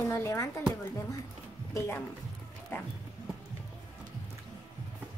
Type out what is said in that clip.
No levanta, le volvemos a pegamos.